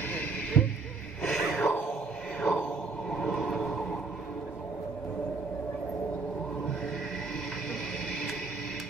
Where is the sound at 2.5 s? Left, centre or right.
Centre.